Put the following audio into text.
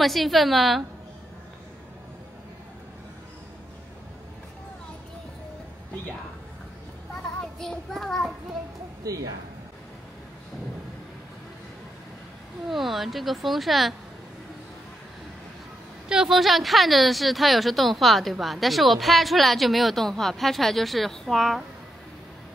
么兴奋吗？对呀。对呀。嗯，这个风扇看着是它有是动画，对吧？但是我拍出来就没有动画，拍出来就是花儿。